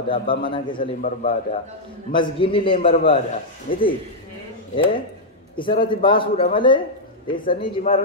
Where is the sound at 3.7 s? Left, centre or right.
Left.